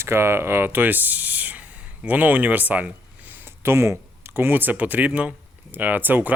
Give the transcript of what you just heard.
Тобто воно універсальне. Тому, кому це потрібно, це.